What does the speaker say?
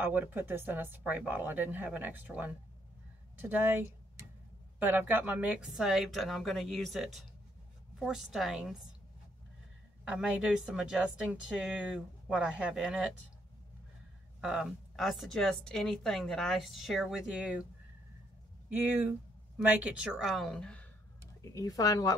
I would have put this in a spray bottle. I didn't have an extra one today, but I've got my mix saved and I'm going to use it for stains. I may do some adjusting to what I have in it. I suggest anything that I share with you, you make it your own. You find what